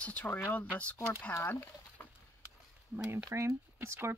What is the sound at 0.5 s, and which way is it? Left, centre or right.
Speech, left.